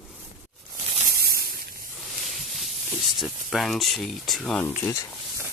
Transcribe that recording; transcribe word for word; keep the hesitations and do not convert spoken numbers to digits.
It's the Banshee two hundred.